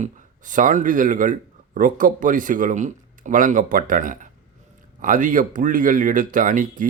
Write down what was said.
சான்றிதழ்கள், ரொக்கப்பரிசுகளும் வழங்கப்பட்டன. அதிக புள்ளிகள் எடுத்த அணிக்கு.